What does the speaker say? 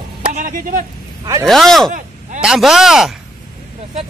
Tambah lagi cepat. Ayo. Tambah.